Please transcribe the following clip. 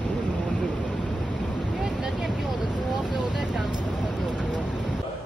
为什么问这个？因为你的电比我的多，所以我在想可能会比我多。